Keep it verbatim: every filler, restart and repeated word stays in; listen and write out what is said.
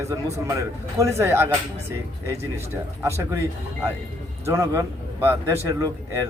একজন মুসলমানের কলিজায় আঘাত করছে এই জিনিসটা। আশা করি জনগণ বা দেশের লোক এর।